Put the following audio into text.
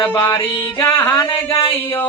বাড়ি গান গাইও।